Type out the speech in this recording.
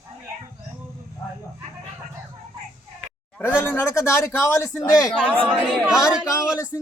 ప్రజల నడక దారి కావాల్సిందే, దారి కావాల్సిందే.